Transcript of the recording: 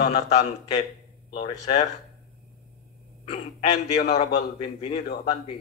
Jonathan Kate Flores, sir, and the Honorable Bienvenido Abante.